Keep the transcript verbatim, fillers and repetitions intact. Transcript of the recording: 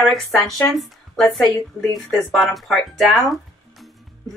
Hair extensions, let's say you leave this bottom part down.